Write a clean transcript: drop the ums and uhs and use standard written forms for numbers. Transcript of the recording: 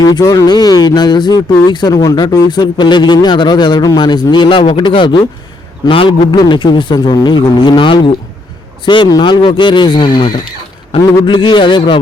ఇవి చూడండి, నాకు తెలిసి 2 వీక్స్ అనుకుంటా. 2 వీక్స్ వరకు పిల్ల ఎదిగింది, ఆ తర్వాత ఎదగడం మానేసింది. ఇలా ఒకటి కాదు 4 గుడ్లు ఉన్నాయి, చూపిస్తాను చూడండి. ఇదిగోండి, ఈ 4 సేమ్ 4 ఒకే రీజన్ అనమాట. అన్ని గుడ్లకి అదే ప్రాబ్లం.